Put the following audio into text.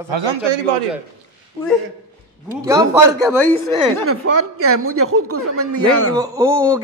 हसन तेरी बारी। क्या फर्क है भाई इसमें? इसमें फर्क क्या है मुझे खुद को समझ नहीं आ रहा। वो।